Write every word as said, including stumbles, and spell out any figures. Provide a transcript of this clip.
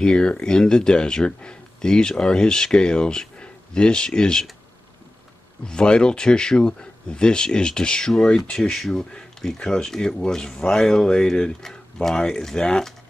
Here in the desert. These are his scales. This is vital tissue. This is destroyed tissue because it was violated by that.